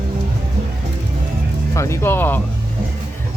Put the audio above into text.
ฝั่งนี้ก็